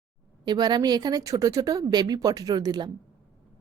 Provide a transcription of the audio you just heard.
এবার আমি এখানে ছোট ছোট বেবি পটেটো দিলাম।